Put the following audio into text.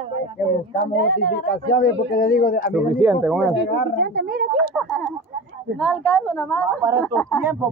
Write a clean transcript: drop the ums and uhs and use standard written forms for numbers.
Que buscamos justificación, porque le digo, a mí suficiente con eso. Suficiente, mire aquí. No alcanzo nomás. Para estos tiempos.